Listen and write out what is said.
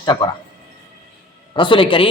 করা। রাসূল করিম।